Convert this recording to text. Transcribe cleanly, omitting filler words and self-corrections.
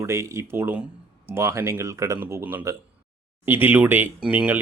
ഇപ്പോഴും വാഹനങ്ങൾ കടന്നു പോകുന്നുണ്ട്. ഇതിലൂടെ നിങ്ങൾ.